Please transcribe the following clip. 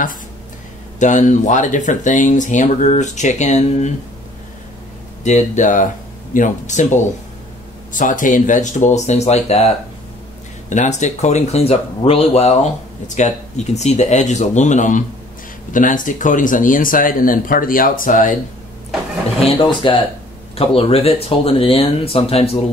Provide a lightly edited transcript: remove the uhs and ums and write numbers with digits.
Done a lot of different things, hamburgers, chicken, did, you know, simple saute and vegetables, things like that. The nonstick coating cleans up really well. It's got, you can see the edge is aluminum, but the nonstick coating's on the inside and then part of the outside. The handle's got a couple of rivets holding it in, sometimes a little